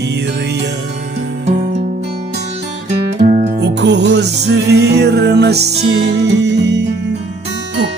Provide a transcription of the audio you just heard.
У кого з вірності, у